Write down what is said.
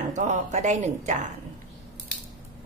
ก็ได้1จาน